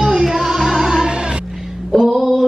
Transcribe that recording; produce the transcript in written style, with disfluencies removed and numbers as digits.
Oh.